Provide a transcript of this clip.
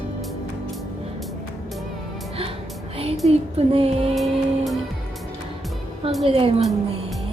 아이고 이쁘네. 아이고 잘 먹네.